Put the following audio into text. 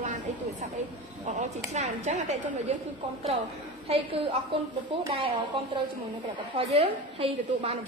ឡានអីទូរស័ព្ទអីអជាច្រើន។ អញ្ចឹងអតិថិជនរបស់យើងគឺគ្រប់គ្រង ហើយគឺអរគុណពពុះដែលគ្រប់គ្រងជាមួយនឹងផលិតផលយើង ហើយទទួលបាន។